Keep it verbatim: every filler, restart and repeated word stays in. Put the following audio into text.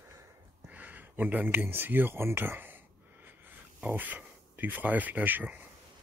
Und dann ging's hier runter auf die Freifläche.